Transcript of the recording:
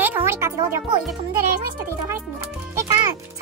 덩어리까지 넣어드렸고 이제 덤들을 소개시켜드리도록 하겠습니다. 일단.